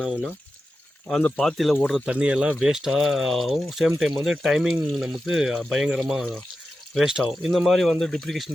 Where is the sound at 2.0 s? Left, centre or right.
Centre.